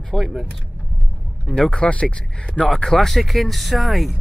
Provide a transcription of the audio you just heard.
Appointment. No classics. Not a classic in sight.